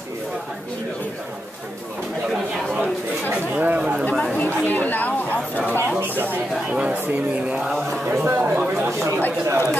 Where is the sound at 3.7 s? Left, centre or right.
Centre.